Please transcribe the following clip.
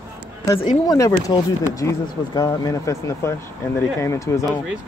Has anyone ever told you that Jesus was God manifest in the flesh and that he came into his own?